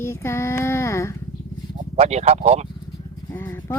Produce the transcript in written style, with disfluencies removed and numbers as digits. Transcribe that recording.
ดีค่ะ สวัสดีครับผม พ่